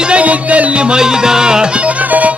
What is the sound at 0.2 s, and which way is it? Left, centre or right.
Music, right.